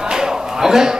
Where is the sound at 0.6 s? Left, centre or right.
Centre.